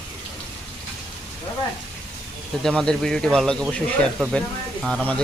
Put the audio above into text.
যদি আমাদের ভিডিওটি ভালো লাগে অবশ্যই শেয়ার করবেন। আর আমাদের।